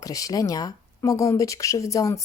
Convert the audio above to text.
Określenia mogą być krzywdzące.